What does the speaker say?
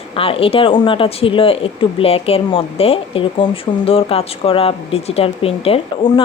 আর এটার ওড়নাটা ছিল একটু ব্ল্যাকের মধ্যে, এরকম সুন্দর কাজ করা ডিজিটাল প্রিন্টের ওড়না।